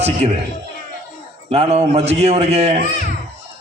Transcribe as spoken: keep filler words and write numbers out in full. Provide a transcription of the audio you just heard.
ಸಿಕ್ಕಿದೆ. ನಾನು ಮಜ್ಜಿಗೆಯವರಿಗೆ.